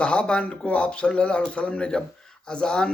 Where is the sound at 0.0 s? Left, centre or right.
Left.